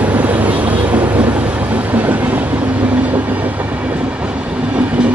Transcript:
(no speech)